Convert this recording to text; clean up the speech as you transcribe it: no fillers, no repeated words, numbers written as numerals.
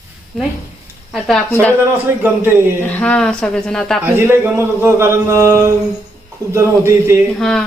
नाही आता आपण सगळेजण असले की गमते. हा, सगळेजण आता आपण आजीलाही गमत होतं, कारण खूप जण होते इथे. हा.